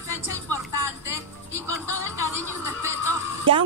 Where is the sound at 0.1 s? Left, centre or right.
Left.